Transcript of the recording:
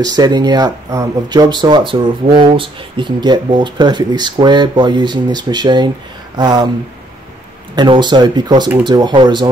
The setting out of job sites or of walls. You can get walls perfectly square by using this machine, and also because it will do a horizontal.